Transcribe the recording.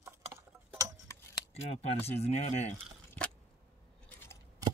که پرسیزنی.